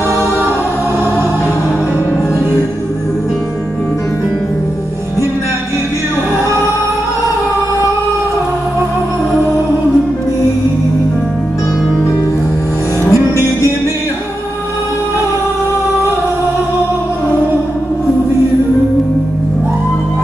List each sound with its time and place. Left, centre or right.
13.0 s music: left